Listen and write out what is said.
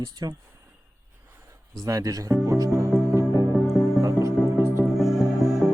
Знайдеш грибочка дубового також повністю.